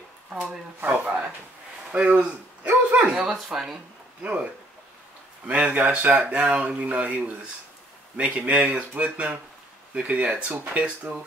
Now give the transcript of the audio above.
Hopefully the part 5. But it was funny. It was funny. It was. Man's got shot down, even though he was making millions with them because he had two pistols.